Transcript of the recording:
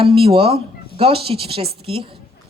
Miło gościć wszystkich.